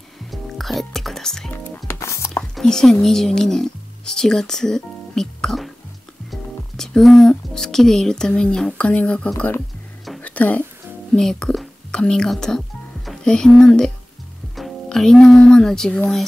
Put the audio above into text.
帰ってください。2022年7月3日。自分を好きでいるためにはお金がかかる。二重、メイク、髪型、大変なんだよ。ありのままの自分を愛。